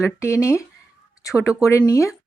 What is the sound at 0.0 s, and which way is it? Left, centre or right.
Speech, left.